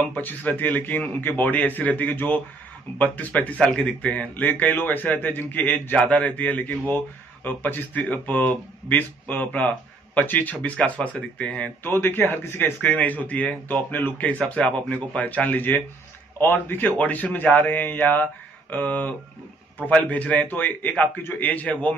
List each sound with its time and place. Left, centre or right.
0.1 s a man's voice: left
11.8 s a man's voice: left